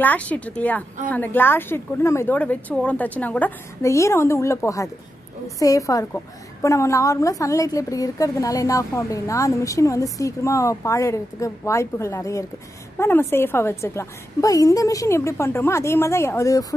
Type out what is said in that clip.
Class sheet இருக்கு இல்லையா, அந்த கிளாஸ் ஷீட் கூட நம்ம இதோட வச்சு ஓரம் தச்சுனா கூட அந்த ஈரம் வந்து உள்ளே போகாது, சேஃபாக இருக்கும். இப்போ நம்ம நார்மலாக சன்லைட்டில் இப்படி இருக்கிறதுனால என்ன ஆகும் அப்படின்னா அந்த மிஷின் வந்து சீக்கிரமாக பாழடைகிறதுக்கு வாய்ப்புகள் நிறைய இருக்குது. இப்போ நம்ம சேஃபாக வச்சுக்கலாம். இப்போ இந்த மிஷின் எப்படி பண்ணுறோமோ அதே மாதிரி தான் அது.